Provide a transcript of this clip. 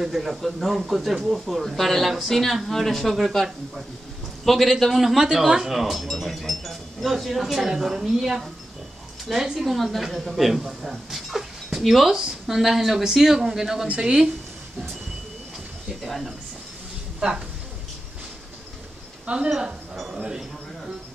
No encontré fósforo. Para la cocina, ahora yo preparo. ¿Vos querés tomar unos mates, pa? No, yo no, si tomé mate. No, si no quieren, Hasta la coronilla. ¿La Elsie cómo andás? Bien. ¿Y vos? ¿Andás enloquecido con que no conseguís? Sí, te va a enloquecer. Está. ¿A dónde vas? A la panadería.